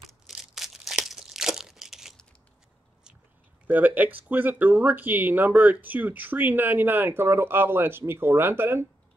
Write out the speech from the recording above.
We have an exquisite rookie, number 2, 399, Colorado Avalanche, Mikko Rantanen.